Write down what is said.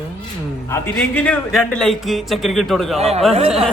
അതിനെങ്കിലും 2 like ചെക്കനിക്ക് ഇട്ട് കൊടുക്കണം.